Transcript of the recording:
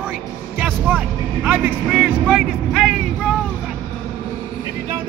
Guess what? I've experienced greatness. Hey, Rose! If you don't